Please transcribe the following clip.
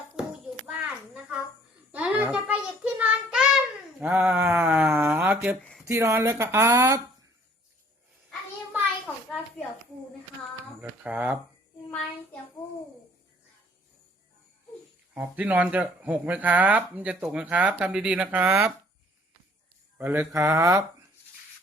ฟูอยู่บ้านนะคะ แล้วเราจะไปหยิบที่นอนกัน เอาเก็บที่นอนเลยครับ อันนี้ไม้ของกาเสียฟูนะคะ นะครับ ไม้เสียฟู หอบที่นอนจะหกไหมครับ มันจะตกนะครับทำดีๆนะครับ ไปเลยครับ